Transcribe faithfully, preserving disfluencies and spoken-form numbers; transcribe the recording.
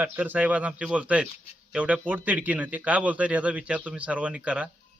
लाटकर साहेब आज आमचे बोलतायत एवढ्या पोटतिडकीनं, ते का बोलतायत याचा विचार तुम्ही सर्वांनी करा.